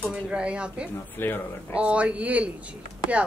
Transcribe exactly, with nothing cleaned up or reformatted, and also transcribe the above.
को मिल रहा है यहाँ पे। फ्लेयर वाला। और ये लीजिए, क्या।